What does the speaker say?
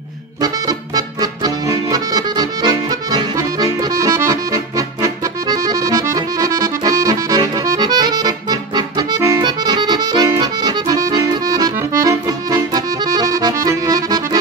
(no speech)